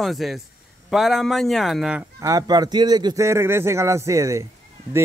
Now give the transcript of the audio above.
Entonces, para mañana, a partir de que ustedes regresen a la sede de